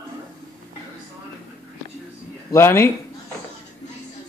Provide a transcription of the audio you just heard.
Lanny.